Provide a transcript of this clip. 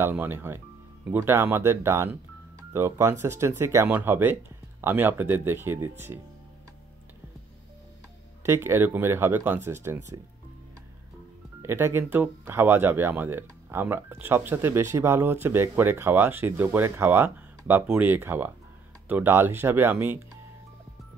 ডাল মনে হয়। গোটা আমাদের ডান। তো কনসিস্টেন্সি কেমন হবে আমি আপনাদের দেখিয়ে দিচ্ছি। ঠিক এরকমের হবে কনসিস্টেন্সি। এটা কিন্তু খাওয়া যাবে আমাদের। আমরা সবসাথে বেশি ভালো হচ্ছে বেক করে খাওয়া, সিদ্ধ করে খাওয়া বা পুড়িয়ে খাওয়া। তো ডাল হিসাবে আমি